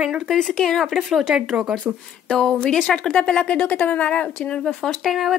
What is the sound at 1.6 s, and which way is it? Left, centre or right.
Speech, right.